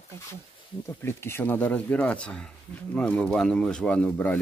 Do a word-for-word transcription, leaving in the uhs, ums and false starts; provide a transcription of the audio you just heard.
Ну, то в плитке еще надо разбираться. Ну, и мы ванну, мы же ванну брали.